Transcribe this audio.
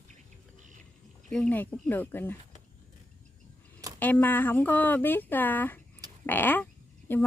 Gương này cũng được rồi nè. Em không có biết bẻ, nhưng mà.